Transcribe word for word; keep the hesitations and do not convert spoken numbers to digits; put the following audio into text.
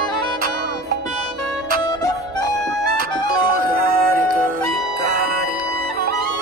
You got it, girl, you got it.